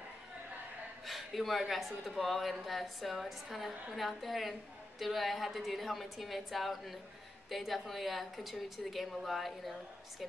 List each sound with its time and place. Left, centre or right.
1.0 s speech: centre